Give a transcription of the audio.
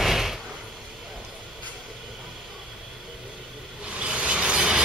(no speech)